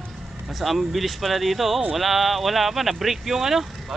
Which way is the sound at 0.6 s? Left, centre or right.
Centre.